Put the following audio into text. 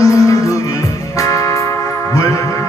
的原因，为。